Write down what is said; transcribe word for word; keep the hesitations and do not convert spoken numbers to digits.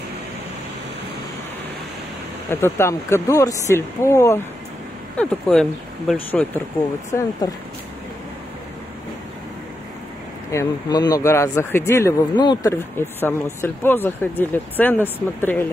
Это там Кадор, Сельпо. Ну, такой большой торговый центр. И мы много раз заходили вовнутрь, и в само Сельпо заходили, цены смотрели.